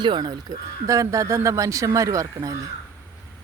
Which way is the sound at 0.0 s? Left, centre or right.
Right.